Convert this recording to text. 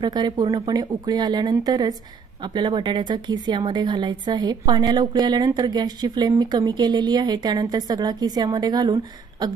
प्रकारे पूर्णपणे उकळी आल्यानंतरच आपल्याला बटाट्याचा खीस यामध्ये घालायचा आहे. पाण्याला उकळी आल्यानंतर गॅसची फ्लेम मी कमी केलेली आहे. त्यानंतर सगळा खीस यामध्ये घालून.